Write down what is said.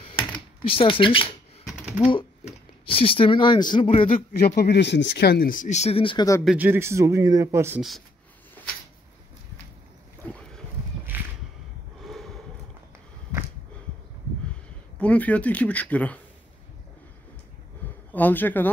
İsterseniz bu sistemin aynısını buraya da yapabilirsiniz kendiniz. İstediğiniz kadar beceriksiz olun, yine yaparsınız. Bunun fiyatı 2,5 lira. Alacak adam.